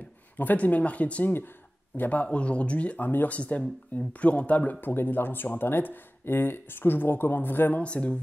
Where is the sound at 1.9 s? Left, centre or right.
Left.